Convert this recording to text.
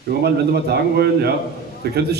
Junger Mann, wenn Sie was sagen wollen, ja, Sie können sich.